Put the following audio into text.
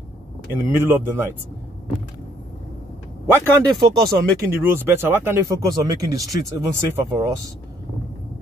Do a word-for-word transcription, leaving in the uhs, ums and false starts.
In the middle of the night. Why can't they focus on making the roads better? Why can't they focus on making the streets even safer for us?